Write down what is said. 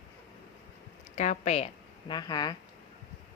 98 นะคะ